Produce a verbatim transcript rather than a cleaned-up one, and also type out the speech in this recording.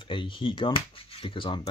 A heat gun, because I'm